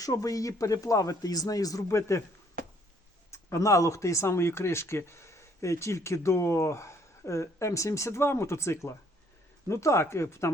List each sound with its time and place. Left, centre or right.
0.0 s speech: left
3.3 s speech: left